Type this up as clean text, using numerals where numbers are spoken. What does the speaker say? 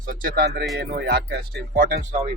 ಸ್ವಚ್ಛತಾ ಅಂದರೆ ಏನು, ಯಾಕೆ ಅಷ್ಟು ಇಂಪಾರ್ಟೆನ್ಸ್ ನಾವು.